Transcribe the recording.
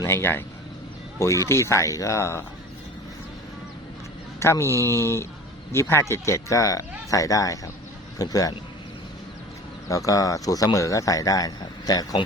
ให้ใหญ่ ปุ๋ยที่ใส่ก็ ถ้ามี2577ก็ใส่ได้ครับ เพื่อนๆ แล้วก็สูตรเสมอก็ใส่ได้นะครับ แต่ของ